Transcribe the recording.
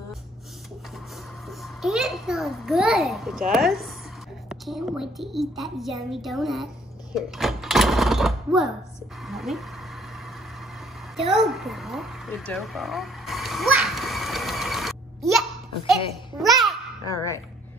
It smells good. It does? Can't wait to eat that yummy donut. Here. Whoa. Help me. Dough ball. The dough ball? What? Yeah. Okay. It's red. All right.